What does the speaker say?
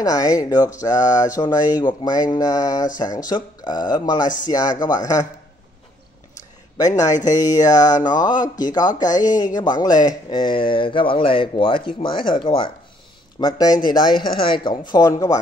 Này được Sony Walkman sản xuất ở Malaysia các bạn ha. Bên này thì nó chỉ có cái bản lề, cái bản lề của chiếc máy thôi các bạn. Mặt trên thì đây hai cổng phone các bạn.